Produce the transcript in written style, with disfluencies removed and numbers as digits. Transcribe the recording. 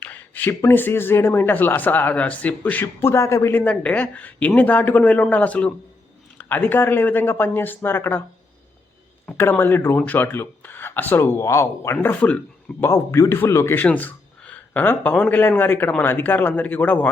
షిప్ని seize చేయడం ఏంటి అసలు? అసలు షిప్ దాకా వెళ్ళిందంటే ఎన్ని దాటుకొని వెళ్ళి ఉండాలి అసలు? అధికారులు ఏ విధంగా పనిచేస్తున్నారు అక్కడ? ఇక్కడ మళ్ళీ డ్రోన్ షాట్లు. అసలు wow, wonderful, wow, beautiful locations. Pawan Kalyan గారు ఇక్కడ మన అధికారులందరికీ కూడా.